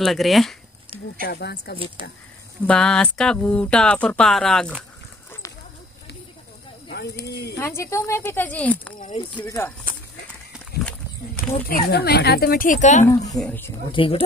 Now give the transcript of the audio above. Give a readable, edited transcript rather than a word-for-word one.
लग रहे हैं। बूटा, बांस का बूटा, बांस का बूटा पर पाराग। हाँ जी, तुम है पिताजी? ठीक, तुम है? हाँ, तुम्हें ठीक है। ठीक।